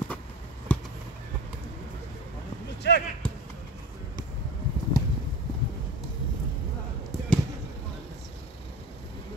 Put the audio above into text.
Çek.